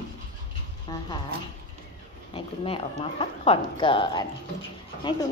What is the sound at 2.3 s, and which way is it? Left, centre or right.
Speech, left.